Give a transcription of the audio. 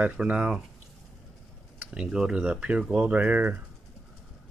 For now and go to the pure gold right here.